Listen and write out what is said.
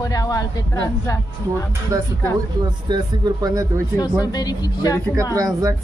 Au alte tranzacții. Tu trebuie să te uiți, tu să te asiguri pe net, te uiți în cont, verific și verifică acum. Tranzacții.